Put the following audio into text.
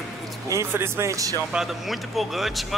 Infelizmente, é uma parada muito empolgante, mano.